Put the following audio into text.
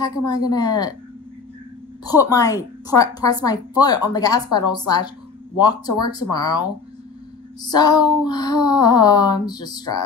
Heck am I gonna press my foot on the gas pedal slash walk to work tomorrow? So, I'm just stressed.